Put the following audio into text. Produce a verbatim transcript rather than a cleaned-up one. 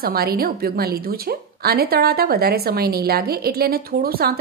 સમારીને ઉપયોગમાં લીધું છે. આને તળાતા વધારે સમય નહીં લાગે, એટલે એને થોડું સાંતળીને.